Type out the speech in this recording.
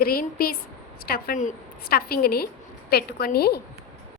Green peas స్టఫింగ్ని పెట్టుకొని.